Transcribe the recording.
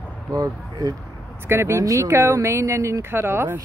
Well, it's going to be MECO, main engine cut off.